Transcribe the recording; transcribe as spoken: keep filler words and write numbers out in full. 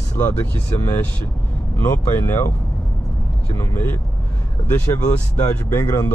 Esse lado aqui você mexe no painel, aqui no meio. Eu deixei a velocidade bem grandona.